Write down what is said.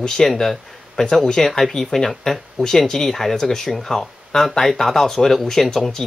无线的本身无线 IP 分享，无线基地台的这个讯号，那来达到所谓的无线中继。